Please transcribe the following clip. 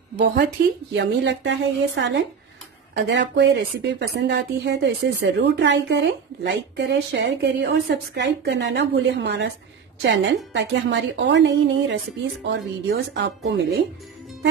बहुत ही यमी लगता है ये सालन। अगर आपको ये रेसिपी पसंद आती है तो इसे ज़रूर ट्राई करें, लाइक करें, शेयर करें और सब्सक्राइब करना ना भूलें हमारा चैनल, ताकि हमारी और नई नई रेसिपीज और वीडियोस आपको मिले।